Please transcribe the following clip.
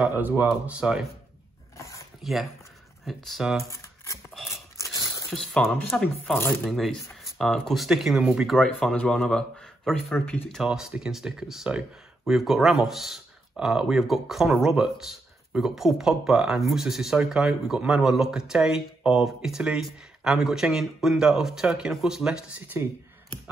As well. So yeah, it's just fun. I'm just having fun opening these. Of course, sticking them will be great fun as well. Another very therapeutic task, sticking stickers. So we've got Ramos, we have got Connor Roberts, we've got Paul Pogba and Moussa Sissoko, we've got Manuel Locatelli of Italy, and we've got Cengiz Under of Turkey, and of course Leicester City.